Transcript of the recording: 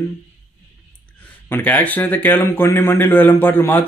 మనకి యాక్షన్ అయితే కేవలం కొన్ని మండీలు వేలంపాట్లు మాత్రమే.